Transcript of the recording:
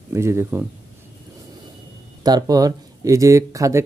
এই যে দেখুন, তারপর এই যে খাদে।